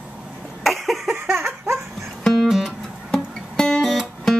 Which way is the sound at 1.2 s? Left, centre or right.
Right.